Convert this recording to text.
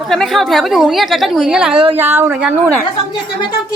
แกไม่เข้าแถวก็อยู่อย่างเงี้ยแกก็อยู่อย่างเงี้ยแหละเออยาวหน่อยยันนู่นน่ะ แล้วสมจิตจะไม่ต้อง